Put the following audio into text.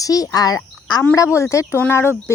আর আমরা বলতে টোনারও।